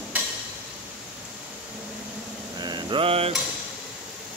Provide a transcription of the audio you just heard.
And drive.